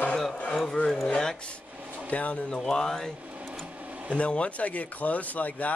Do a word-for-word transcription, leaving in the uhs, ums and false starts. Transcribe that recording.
I go over in the X, down in the Y, and then once I get close like that,